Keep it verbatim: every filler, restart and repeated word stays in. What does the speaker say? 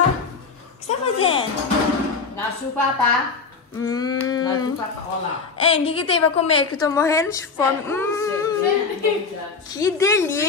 O que você tá fazendo? Nasceu papá. Hum. Nasceu papá. Olha lá. Hein, o que que tem pra comer? Que eu tô morrendo de fome. Hum. Que delícia.